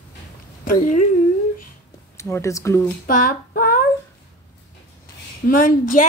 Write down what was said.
Blue. What is glue? Purple. Magenta.